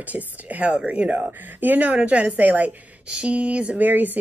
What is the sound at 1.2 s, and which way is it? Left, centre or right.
A woman's voice, right.